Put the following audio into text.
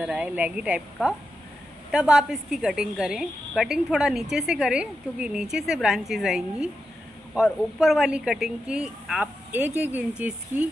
आए लैगी टाइप का, तब आप इसकी कटिंग करें। कटिंग थोड़ा नीचे से करें क्योंकि नीचे से ब्रांचेज आएंगी, और ऊपर वाली कटिंग की आप 1-1 इंच इसकी।